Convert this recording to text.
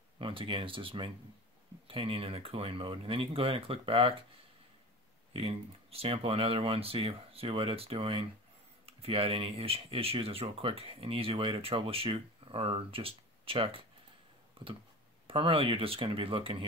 Once again, it's just maintaining in the cooling mode. And then you can go ahead and click back. You can sample another one, see what it's doing. If you had any issues, it's real quick and easy way to troubleshoot or just check. But primarily you're just going to be looking here.